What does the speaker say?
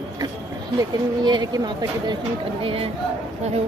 लेकिन ये है कि माता के दर्शन करने हैं, चाहे वो।